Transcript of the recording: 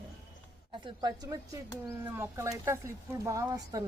అసలు పచ్చిమిర్చి మొక్కలు అయితే అసలు ఇప్పుడు బాగా వస్తున్నాయి.